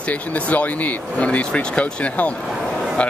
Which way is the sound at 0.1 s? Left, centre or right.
Left.